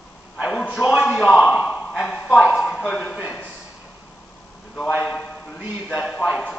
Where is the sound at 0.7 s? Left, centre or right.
Centre.